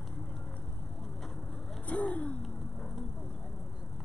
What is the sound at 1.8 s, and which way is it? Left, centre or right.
Vehicle, left.